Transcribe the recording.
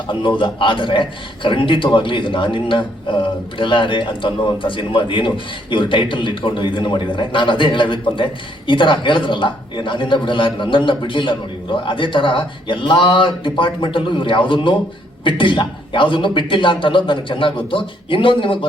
ಅನ್ನೋದು ಆದರೆ ಖಂಡಿತವಾಗ್ಲೂ ಇದು ನಾನಿನ್ನ ಬಿಡಲಾರೆ ಅಂತ ಅನ್ನುವಂಥ ಸಿನಿಮಾದೇನು ಇವರು ಟೈಟಲ್ ಇಟ್ಕೊಂಡು ಇದನ್ನು ಮಾಡಿದ್ದಾರೆ. ನಾನು ಅದೇ ಹೇಳೋದಕ್ಕೆ ಬಂದೆ. ಈ ಥರ ಹೇಳಿದ್ರಲ್ಲ, ನಾನಿನ್ನ ಬಿಡಲಾರೆ, ನನ್ನನ್ನು ಬಿಡಲಿಲ್ಲ ನೋಡಿ ಇವರು. ಅದೇ ಥರ ಎಲ್ಲ ಡಿಪಾರ್ಟ್ಮೆಂಟಲ್ಲೂ ಇವ್ರು ಯಾವುದನ್ನೂ ಬಿಟ್ಟಿಲ್ಲ, ಯಾವುದನ್ನು ಬಿಟ್ಟಿಲ್ಲ ಅಂತ ಅನ್ನೋದು ನನಗೆ ಚೆನ್ನಾಗಿ ಗೊತ್ತು. ಇನ್ನೊಂದು ನಿಮಗೆ.